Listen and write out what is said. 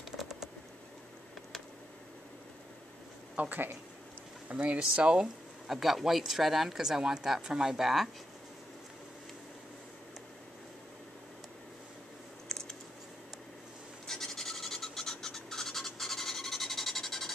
Okay, I'm ready to sew. I've got white thread on because I want that for my back.